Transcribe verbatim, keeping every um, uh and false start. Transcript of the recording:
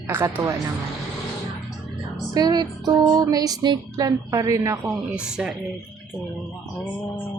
Nakakatuwa naman. Pero ito, may snake plant pa rin akong isa ito. Oh.